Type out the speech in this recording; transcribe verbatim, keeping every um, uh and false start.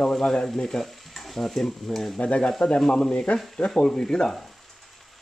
මේක බැදගත්තා. දැන් මම මේකට පොල් කිරි ටික දානවා.